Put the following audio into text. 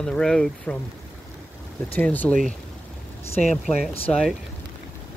The road from the Tinsley sand plant site.